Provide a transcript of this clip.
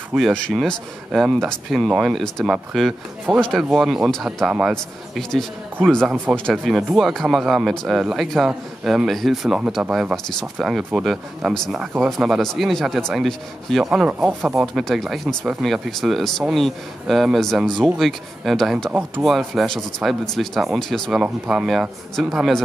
Früh erschienen ist. Das P9 ist im April vorgestellt worden und hat damals richtig coole Sachen vorgestellt, wie eine Dual-Kamera mit Leica, Hilfe noch mit dabei, was die Software angeht, wurde da ein bisschen nachgeholfen, aber das Ähnliche hat jetzt eigentlich hier Honor auch verbaut mit der gleichen 12 Megapixel Sony Sensorik, dahinter auch Dual Flash, also zwei Blitzlichter, und hier ist sogar noch ein paar mehr, sind ein paar mehr